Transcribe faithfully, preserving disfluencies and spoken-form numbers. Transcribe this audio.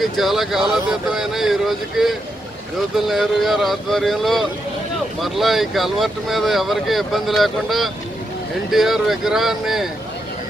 చాలా కాలాతీతమైన ఈ రోజుకి జ్యోతుల నెహ్రూ గారి ఆధ్వర్యంలో మరలా ఈ కల్వర్ట్ మీద ఎవరికీ ఇబ్బంది లేకుండా ఎన్టీఆర్ విగ్రహాన్ని.